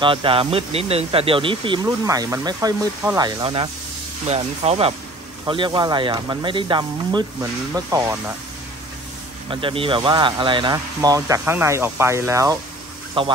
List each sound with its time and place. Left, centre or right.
0.0 s speech: centre
9.5 s speech: centre